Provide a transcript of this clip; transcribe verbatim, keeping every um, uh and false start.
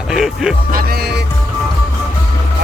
อันนี้